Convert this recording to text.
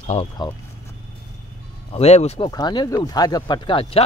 खाओ खाओ। अबे उसको खाने से उठा के पटका अच्छा।